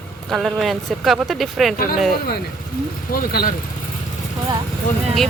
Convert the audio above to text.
Colour పోయేంతసేపు కాకపోతే different ఉన్నది. పోదు కలరు. పోదా? ఈ.